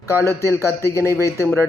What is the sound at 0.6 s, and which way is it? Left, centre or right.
Speech, left.